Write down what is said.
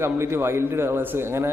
Complete wild colours അങ്ങനെ.